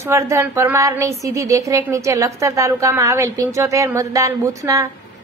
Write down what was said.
હર્ષવર્ધન પરમારની સીધી દેખરેખ નીચે લખતર તાલુકામાં આવેલ 75 મતદાન બૂથના.